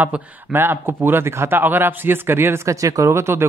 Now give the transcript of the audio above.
मैं आपको पूरा दिखाता। अगर आप CS career इसका चेक करोगे तो।